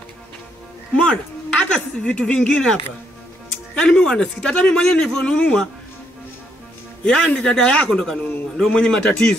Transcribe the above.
Umeona? Hata vitu vingine hapa. Yaani mimi wanasikita hata mimi mwenyewe nilivyonunua. Yaani dada yako ndo kanunua, ndo mwenye matatizo.